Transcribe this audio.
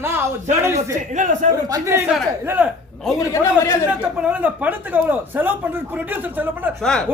அவர் journalist. இல்ல இல்ல sir, ஒரு சின்ன பத்திரிகைக்காரன். இல்ல இல்ல, அவரு உங்களுக்கு என்ன மரியாதை இருக்கு? சின்ன தப்புனால இந்த படத்துக்கு அவ்வளவு செலவு பண்றது, ப்ரொடியூசர் செலவு பண்றது. சார்.